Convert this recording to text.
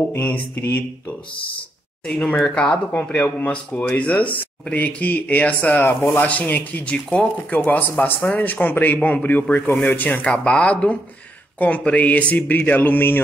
Inscritos. Passei no mercado, comprei algumas coisas. Comprei aqui essa bolachinha aqui de coco, que eu gosto bastante. Comprei Bombril porque o meu tinha acabado. Comprei esse brilho alumínio.